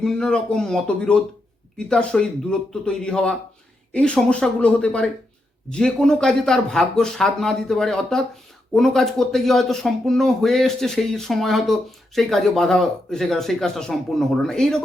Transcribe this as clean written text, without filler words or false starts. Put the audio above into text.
বিভিন্ন রকম মতবিরোধ, পিতার সহিত দূরত্ব তৈরি হওয়া, এই সমস্যাগুলো হতে পারে। যে কোনো কাজে তার ভাগ্য সাথ না দিতে পারে, অর্থাৎ কোনো কাজ করতে গিয়ে হয়তো সম্পূর্ণ হয়ে এসছে, সেই সময় হয়তো সেই কাজে বাধা এসে গেল, সেই কাজটা সম্পূর্ণ হলো না, এইরকম।